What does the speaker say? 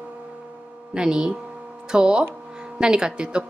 何と何かっていうと、